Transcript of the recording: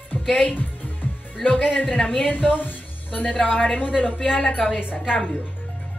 ¿Ok? Bloques de entrenamiento donde trabajaremos de los pies a la cabeza. Cambio.